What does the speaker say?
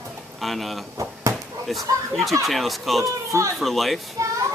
On this YouTube channel is called Fruit for Life.